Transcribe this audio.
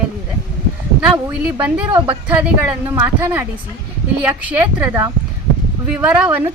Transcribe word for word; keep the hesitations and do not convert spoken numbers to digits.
ಇದೆ. ನಾವು ಇಲ್ಲಿ ಬಂದಿರುವ ಭಕ್ತಾದಿಗಳನ್ನು ಮಾತನಾಡಿಸಿ ಇಲ್ಲಿಯ ಕ್ಷೇತ್ರದ ವಿವರವನ್ನು.